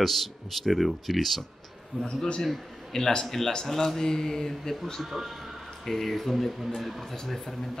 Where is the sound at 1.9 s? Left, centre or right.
Left.